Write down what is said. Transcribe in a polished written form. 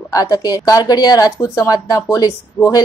આ તકે કારગડિયા રાજપૂત સમાજના પોલીસ ગોહેલ.